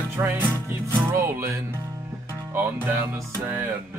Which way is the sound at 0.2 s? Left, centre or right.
Right.